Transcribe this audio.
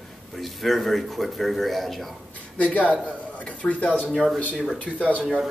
But he's very, very quick, very, very agile. They got like a 3,000-yard receiver, a 2,000-yard